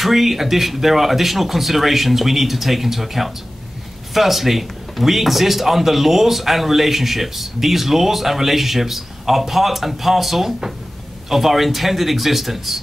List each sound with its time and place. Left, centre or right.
0.0 s speech: centre